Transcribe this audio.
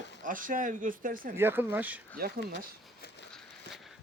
Aşağıya bir göstersene. Yakınlaş. Yakınlaş.